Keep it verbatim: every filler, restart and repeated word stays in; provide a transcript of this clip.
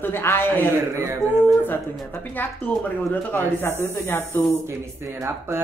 Ini air, Air, ya, benar-benar. Satunya. Tapi nyatu mereka berdua tuh kalau Yes. disatuin tuh nyatu. Chemistry-nya dapet.